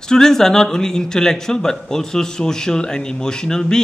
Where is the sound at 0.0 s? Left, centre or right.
Centre.